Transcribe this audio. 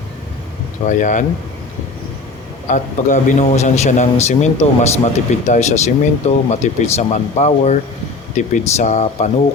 So ayan. At pag binuhusan siya ng simento, mas matipid tayo sa simento, matipid sa manpower, tipid sa panukal.